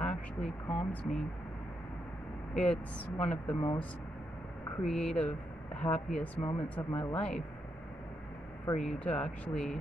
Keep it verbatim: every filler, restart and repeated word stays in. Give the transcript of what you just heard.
Actually calms me. It's one of the most creative, happiest moments of my life for you to actually.